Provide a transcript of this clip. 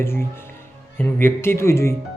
જોઈ, એનું વ્યક્તિત્વ જોઈ.